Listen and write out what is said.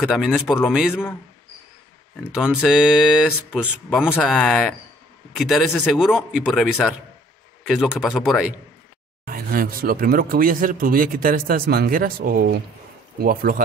Que también es por lo mismo. Entonces, pues vamos a quitar ese seguro y pues revisar qué es lo que pasó por ahí. Bueno, pues, lo primero que voy a hacer, pues voy a quitar estas mangueras o aflojar.